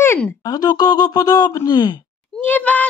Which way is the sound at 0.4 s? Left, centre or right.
Left.